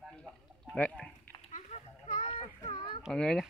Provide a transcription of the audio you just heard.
Đấy. Mọi người nhé.